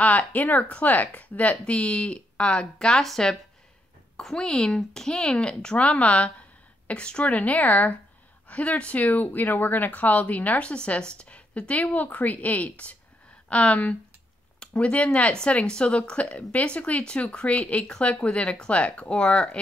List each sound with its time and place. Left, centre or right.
0.0 s a woman's voice: left
10.7 s a woman's voice: left